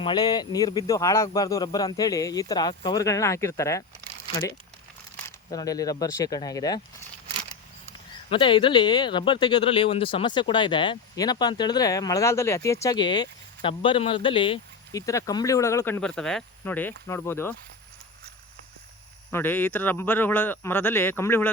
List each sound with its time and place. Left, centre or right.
0.0 s speech: centre
5.5 s speech: centre
8.3 s speech: centre
19.3 s speech: centre